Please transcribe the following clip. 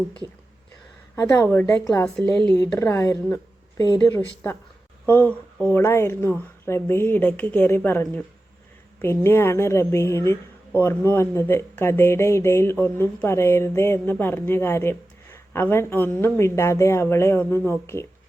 അത് അവളുടെ ക്ലാസ്സിലെ ലീഡർ ആയിരുന്നു. പേര് റുഷ്ദ. ഓ, ഓളായിരുന്നോ? റബീഹ് ഇടയ്ക്ക് കയറി പറഞ്ഞു. പിന്നെയാണ് റബീഹിന് ഓർമ്മ വന്നത് കഥയുടെ ഇടയിൽ ഒന്നും പറയരുത് എന്ന് പറഞ്ഞ കാര്യം. അവൻ ഒന്നും മിണ്ടാതെ അവളെ ഒന്ന് നോക്കി.